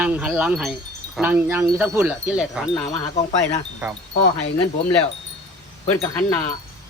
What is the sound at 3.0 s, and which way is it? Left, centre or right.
Speech, left.